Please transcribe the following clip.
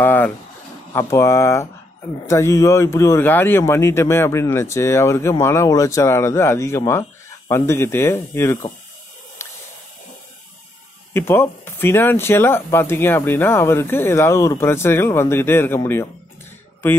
அப்போ ஐயோ இப்படி ஒரு காரியம் பண்ணிட்டோமே அப்படின்னு நினச்சி அவருக்கு மன உளைச்சலானது அதிகமாக வந்துக்கிட்டே இருக்கும். இப்போது ஃபினான்ஷியலாக பார்த்தீங்க அப்படின்னா அவருக்கு ஏதாவது ஒரு பிரச்சனைகள் வந்துக்கிட்டே இருக்க முடியும். இப்போ.